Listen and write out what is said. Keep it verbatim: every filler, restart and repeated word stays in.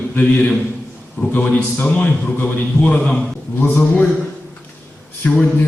Доверим руководить страной, руководить городом. В Лозовой сегодня.